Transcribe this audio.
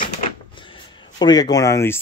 What do we got going on in these